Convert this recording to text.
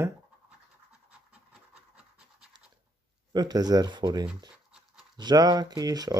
5000 forint. Zsák és.